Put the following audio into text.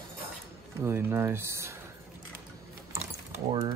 Really nice order.